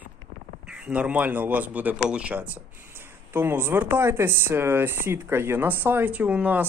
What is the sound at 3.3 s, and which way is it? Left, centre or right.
Speech, right.